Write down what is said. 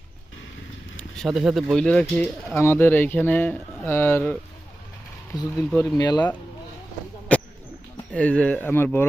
সাথে সাথে বইলে রাখি, আমাদের এইখানে আর কিছুদিন পর মেলা। এই যে আমার বড়।